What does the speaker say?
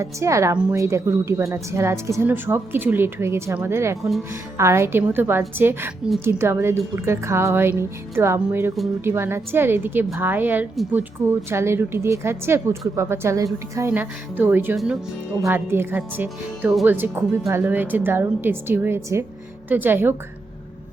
আর আম্মু এই দেখো রুটি বানাচ্ছে। আর আজকে যেন সব কিছু লেট হয়ে গেছে আমাদের, এখন 2:30 মতো বাজছে, কিন্তু আমাদের দুপুরকার খাওয়া হয়নি। তো আম্মু এরকম রুটি বানাচ্ছে, আর এদিকে ভাই আর পুচকু চালের রুটি দিয়ে খাচ্ছে, আর পুচকুর পাপা চালের রুটি খায় না, তো ওই জন্য ও ভাত দিয়ে খাচ্ছে। তো ও বলছে খুবই ভালো হয়েছে, দারুণ টেস্টি হয়েছে। তো যাই হোক।